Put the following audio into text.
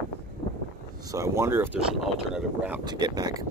So I wonder if there's an alternative route to get back